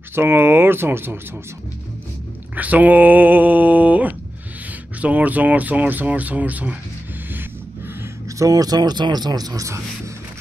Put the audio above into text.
རྩོང་ངོ་རྩོང་རྩོང་རྩོང་རྩོང་། རྩོང་ངོ་། རྩོང་ངོ་རྩོང་ངོ་རྩོང་ངོ་རྩོང་ངོ་རྩོང་ངོ་རྩོང་། རྩོང་ངོ་རྩོང་ངོ་རྩོང་ངོ་རྩོང་ངོ་རྩོང་ངོ་།